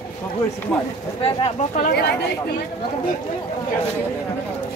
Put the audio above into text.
Vou colocar bem aqui.